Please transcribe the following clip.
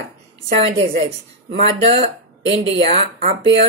76. Mother India appeared.